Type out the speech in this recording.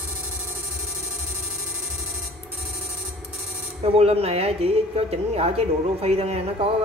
Cái volume này chỉ có chỉnh ở chế độ Rofi thôi nha, nó có.